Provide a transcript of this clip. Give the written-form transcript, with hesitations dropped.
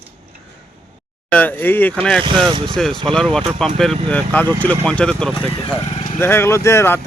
এই এখানে একটা সোলার ওয়াটার পাম্পের কাজ হচ্ছিল পঞ্চায়েতের তরফ থেকে। দেখা গেল যে রাতে।